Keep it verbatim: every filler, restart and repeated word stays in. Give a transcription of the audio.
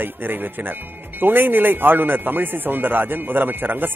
நிறைவேற்றினர். துணைநிலை ஆளுநர் தமிழிசை சவுந்தரராஜன், முதலமைச்சர் ரங்கசாமி.